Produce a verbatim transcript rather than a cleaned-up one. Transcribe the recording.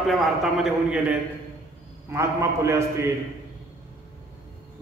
आपल्या भारतामध्ये होऊन गेलेत. महात्मा फुले असतील.